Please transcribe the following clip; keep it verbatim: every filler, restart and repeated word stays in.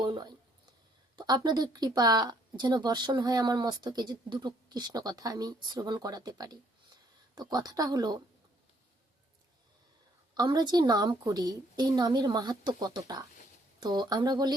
নয়। তো আপনাদের কৃপা যেন বর্ষণ হয় আমার মস্তকে, যে দুটো কৃষ্ণ কথা আমি শ্রবণ করাতে পারি। তো কথাটা হলো, আমরা যে নাম করি, এই নামের মাহাত্ম্য কতটা? তো আমরা বলি।